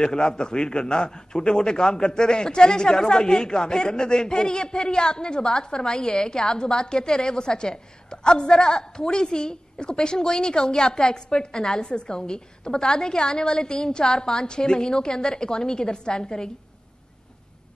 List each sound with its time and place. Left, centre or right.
0.0 s a man's voice: left